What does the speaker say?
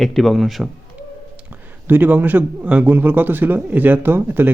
একটি ভগ্নাংশ। দুইটি ভগ্নাংশ গুণফল কত ছিল? এই যে এত এত।